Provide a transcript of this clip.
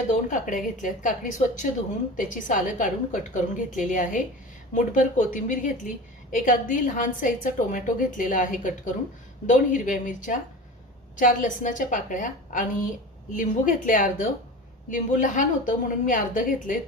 2 काकड्या घेतल्यात. काकडी स्वच्छ धुवून त्याची सालं काढून कट करून घेतलेली आहे. मुठभर कोथिंबीर घेतली. एक अगदी लहान साईजचा टोमॅटो घेतलेला आहे कट करून. 2 हिरव्या मिरच्या, 4 लसणाच्या पाकळ्या आणि लिंबू घेतले अर्ध. लिंबू लहान होतं म्हणून मी अर्ध घेतले.